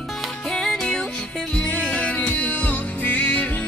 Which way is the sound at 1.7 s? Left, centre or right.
Left.